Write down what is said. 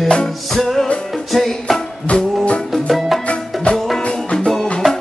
Hesitate no more, no more.